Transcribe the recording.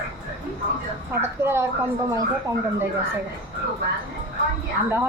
হঠাৎ করে আবার টমটম আইছে, টমটম দিয়ে গেছে। আমরা।